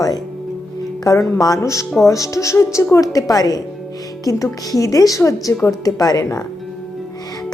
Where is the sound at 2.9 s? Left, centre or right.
Left.